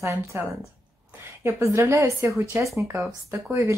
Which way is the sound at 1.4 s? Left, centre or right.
Right.